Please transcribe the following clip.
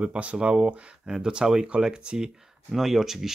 By pasowało do całej kolekcji. No i oczywiście.